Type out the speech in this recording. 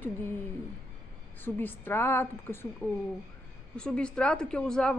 De substrato, porque o substrato que eu usava